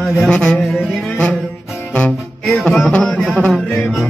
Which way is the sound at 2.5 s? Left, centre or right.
Centre.